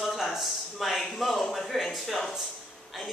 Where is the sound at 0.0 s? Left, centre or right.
Centre.